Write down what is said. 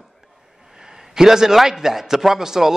He doesn't like that. The Prophet ﷺ.